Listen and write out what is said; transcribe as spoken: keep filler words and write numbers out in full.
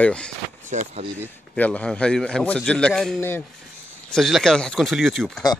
أيوه. شايف حبيبي؟ يلا هاي هاي مسجل لك، كان مسجل لك، حتكون في اليوتيوب.